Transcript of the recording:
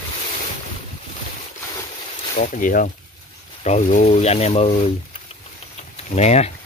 Có cái gì không? Trời ơi anh em ơi. Nè.